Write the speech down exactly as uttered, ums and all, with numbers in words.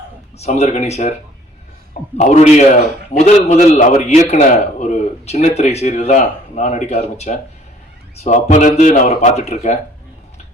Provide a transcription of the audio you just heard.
Samuthirakani sir, அவருடைய முதல் முதல் அவர் இயக்குன ஒரு சின்ன திரை சீரியல் தான் நான் நடிக்க ஆரம்பித்தேன். ஸோ அப்போலேருந்து நான் அவரை பார்த்துட்டு இருக்கேன்.